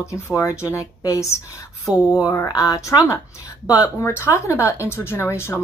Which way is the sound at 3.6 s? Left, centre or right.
Left.